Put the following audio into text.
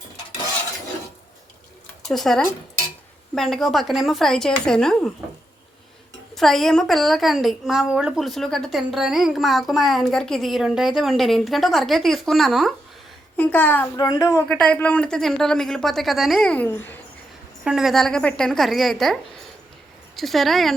చూసారా, బెండకాయ పక్కనేమో ఫ్రై చేశాను. ఫ్రై ఏమో పిల్లలకండి, మా వాళ్ళు పులుసులు గట్రా తినరని ఇంకా మాకు మా ఆయన గారికి ఇది ఈ రెండు అయితే వండాను. ఎందుకంటే ఒక అరకే తీసుకున్నాను, ఇంకా రెండు ఒక టైప్లో వండితే తినరాలు మిగిలిపోతాయి కదా అని రెండు విధాలుగా పెట్టాను కర్రీ అయితే. చూసారా.